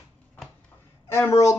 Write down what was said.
Emerald.